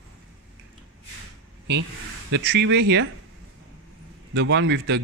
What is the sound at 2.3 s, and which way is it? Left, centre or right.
Speech, right.